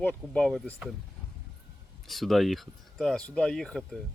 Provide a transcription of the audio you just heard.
Водку бавитись тим. Сюди їхати. Та, сюди їхати.